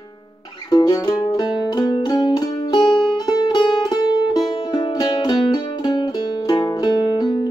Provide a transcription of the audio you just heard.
(no speech)